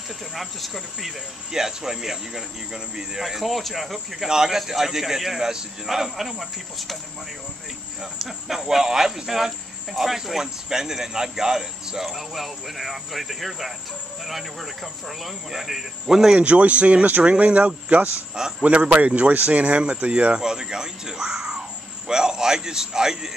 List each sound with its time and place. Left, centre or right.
0.3 s speech: centre
4.3 s speech: centre
8.0 s speech: centre
12.1 s speech: centre
16.3 s speech: right; by 23.3 s centre